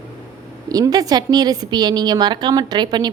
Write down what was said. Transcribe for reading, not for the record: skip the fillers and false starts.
இந்த சட்னி ரெசிபியை நீங்கள் மறக்காமல் ட்ரை பண்ணி.